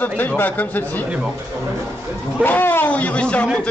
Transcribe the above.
Stage, bah, comme celle-ci. Il est mort. Oh, il réussit à remonter.